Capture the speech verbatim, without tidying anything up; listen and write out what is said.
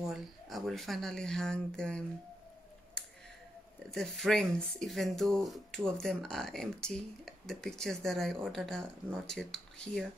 Wall. I will finally hang the, the frames, even though two of them are empty. The pictures that I ordered are not yet here.